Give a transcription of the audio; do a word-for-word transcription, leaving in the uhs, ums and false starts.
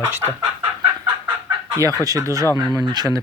Бачите. Я хоч і дожав, але воно нічого не.